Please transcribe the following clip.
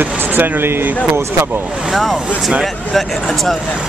To generally cause trouble? No, to get